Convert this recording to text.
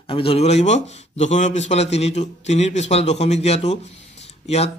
আমি ধৰিব লাগিব। দশমিকৰ পিছফালে তিনিটো, তিনিৰ পিছফালে দশমিক দিয়াটো ইয়াত।